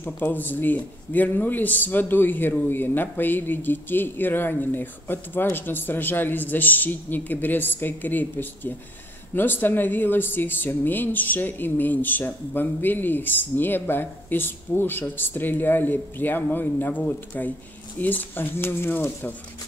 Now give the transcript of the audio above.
Поползли. Вернулись с водой герои, напоили детей и раненых. Отважно сражались защитники Брестской крепости. Но становилось их все меньше и меньше. Бомбили их с неба, из пушек стреляли прямой наводкой, из огнеметов.